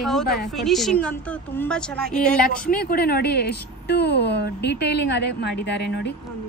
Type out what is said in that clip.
ಹೌದು, ಫಿನಿಶಿಂಗ್ ಅಂತೂ ತುಂಬಾ ಚೆನ್ನಾಗಿದೆ. ಈ ಲಕ್ಷ್ಮಿ ಕೂಡ ನೋಡಿ ಎಷ್ಟು ಡೀಟೇಲಿಂಗ್ ಅದೇ ಮಾಡಿದ್ದಾರೆ ನೋಡಿ.